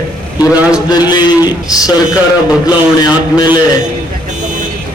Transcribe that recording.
ಈ ರಾಜ್ಯದಲ್ಲಿ ಸರ್ಕಾರ ಬದಲಾವಣೆ ಆದ್ಮೇಲೆ.